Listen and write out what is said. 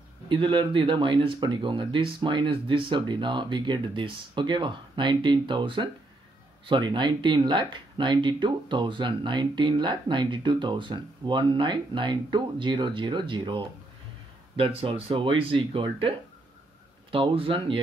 இதிலிருந்து இதை மைனஸ் பண்ணிக்கோங்க. This minus this அப்படின்னா we get this. ஓகேவா? 19,000, sorry, 19,92,000, 19,92,000, 1992000. That's also y is equal to 1000.